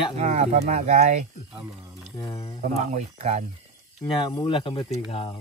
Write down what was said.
Ah, pamak guys. Pamak ngau ikan. Nya mula kami tiga.